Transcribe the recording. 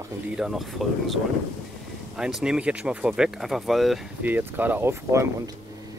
Die da noch folgen sollen. Eins nehme ich jetzt schon mal vorweg, einfach weil wir jetzt gerade aufräumen und